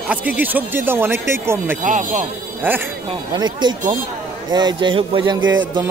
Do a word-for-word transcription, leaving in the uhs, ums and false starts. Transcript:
আজকে কি সবজির দাম অনেকটাই কম নাকি? হ্যাঁ, কম। হ্যাঁ, অনেকটাই কম। যাই হোক ভাইজানকে ধন্যবাদ।